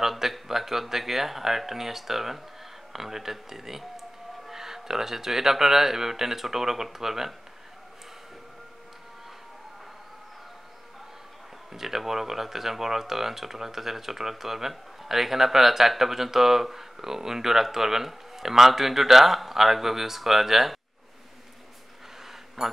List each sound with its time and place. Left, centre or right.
0.5 s speech: centre
11.7 s speech: centre
22.6 s a man's voice: right